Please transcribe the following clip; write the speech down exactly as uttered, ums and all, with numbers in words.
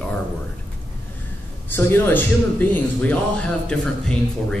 R word. So, you know, as human beings, we all have different painful realities.